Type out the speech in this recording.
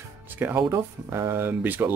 to get hold of. He's got